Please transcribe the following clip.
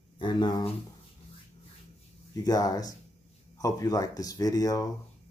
And you guys, hope you like this video.